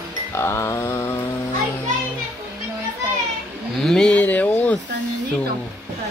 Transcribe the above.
Ah. Mire, oso.